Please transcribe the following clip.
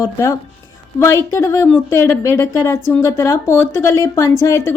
Report. Vazhikkadavu, Muthedam, Edakkara, Chungathara, Pothukallu പഞ്ചായത്തുകൾ.